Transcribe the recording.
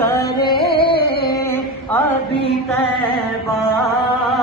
करे अभी तैबा।